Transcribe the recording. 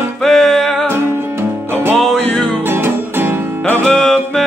Fair. I want you. I've loved.